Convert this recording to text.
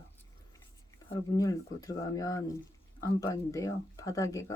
바로 문 열고 들어가면 안방인데요. 바닥에가.